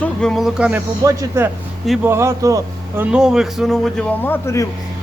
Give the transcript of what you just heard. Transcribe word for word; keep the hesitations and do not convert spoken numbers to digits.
Ви молока не побачите, і багато нових свиноводів-аматорів.